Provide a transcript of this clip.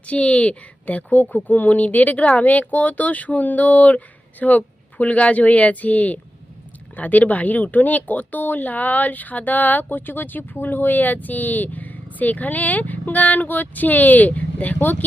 দেখো খুকুমণিদের গ্রামে কত সুন্দর সব ফুল গাছ হয়ে আছে। তাদের বাড়ির উঠোনে কত লাল সাদা কচি কচি ফুল হয়ে আছে, সেখানে গান করছে। দেখো।